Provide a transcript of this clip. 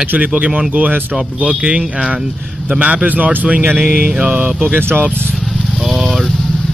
Actually, Pokemon Go has stopped working and the map is not showing any Pokestops or